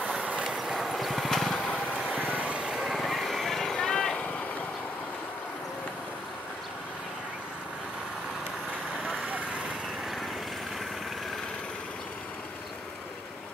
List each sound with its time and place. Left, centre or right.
0.5 s vehicle: centre
2.3 s vehicle: right
2.6 s vehicle: centre
3.0 s vehicle: centre